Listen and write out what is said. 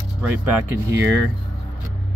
Right back in here.